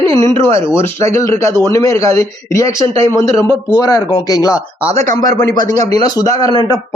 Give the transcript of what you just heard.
நின்றுவாரு. ஒரு ஸ்ட்ரகிள் இருக்காது, ஒண்ணுமே இருக்காது. ரியாக்ஷன் டைம் வந்து ரொம்ப புவரா இருக்கும். ஓகேங்களா? அதை கம்பேர் பண்ணி பாத்தீங்க அப்படின்னா சுதாகரன்.